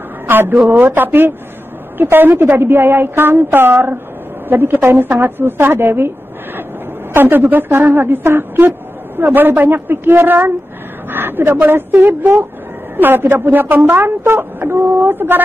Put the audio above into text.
Aduh, tapi kita ini tidak dibiayai kantor. Jadi kita ini sangat susah, Dewi. Tante juga sekarang lagi sakit. Nggak boleh banyak pikiran. Tidak boleh sibuk. Malah tidak punya pembantu. Aduh, segala.